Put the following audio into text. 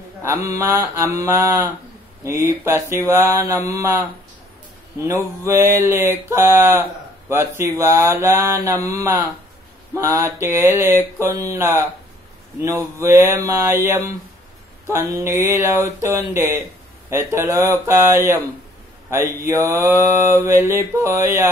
అమ్మ అమ్మ నీ పసివానమ్మ, నువ్వే లేక వసివారానమ్మ, మాటే లేకుండా నువ్వే మాయం, కన్నీరవుతుంది ఎతలో కాయం, అయ్యో వెళ్ళిపోయా.